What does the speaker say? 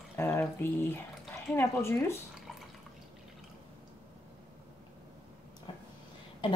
Of the pineapple juice. And